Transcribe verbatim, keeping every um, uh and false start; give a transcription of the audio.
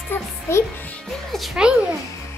Still asleep? You're a train wreck.